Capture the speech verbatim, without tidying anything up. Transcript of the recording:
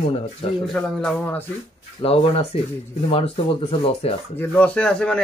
মনে হচ্ছে? জি ইনশাআল্লাহ আমি লাভবান আছি। লাভবান আছি, কিন্তু মানুষ তো বলতেছে লসে আছে। যে লসে আছে মানে।